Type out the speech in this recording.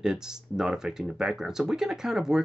It's not affecting the background. So we're going to kind of work